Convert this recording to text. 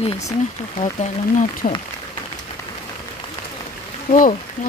Lì xin cho họ tại là nát thở. Ô.